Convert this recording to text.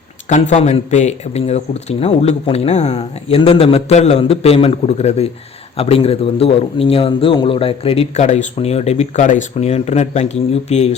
Confirm and pay அப்படிங்கிறத கொடுத்துட்டிங்கன்னா உள்ளுக்கு போனீங்கன்னா எந்தெந்த மெத்தடில் வந்து பேமெண்ட் கொடுக்குறது அப்படிங்கிறது வந்து வரும். நீங்கள் வந்து உங்களோட கிரெடிட் கார்டை யூஸ் பண்ணியோ, டெபிட் கார்டை யூஸ் பண்ணியோ, internet banking, UPI use.